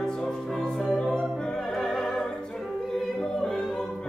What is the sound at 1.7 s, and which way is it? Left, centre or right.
Music, centre.